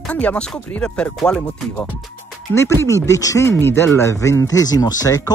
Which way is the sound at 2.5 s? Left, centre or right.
Left.